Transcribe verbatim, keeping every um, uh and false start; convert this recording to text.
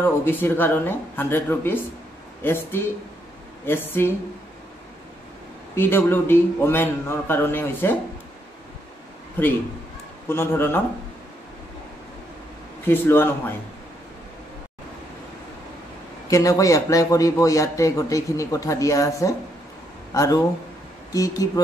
অ' B চিৰ কাৰণে hundred rupees, S T, S C, P W D, ওমেনৰ কাৰণে হৈছে ফ্ৰী, কোনো ধৰণৰ ফিজ লোৱা নহয়। কেনেকৈ এপ্লাই কৰিব, ইয়াতে গোটেইখিনি কথা দিয়া আছে আৰু কি কি।